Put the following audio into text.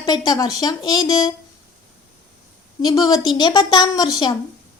വർഷം ഏത്? നുബുവ്വത്തിന്റെ 10-ാം വർഷം.